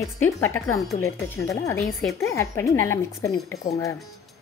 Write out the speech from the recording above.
Next பட்டைக்கிராம்பு தூள் எடுத்து வச்சிருந்தாலும் அதையும் சேர்த்து ஆட் பண்ணி நல்லா மிக்ஸ் பண்ணி விட்டுக்கோங்க.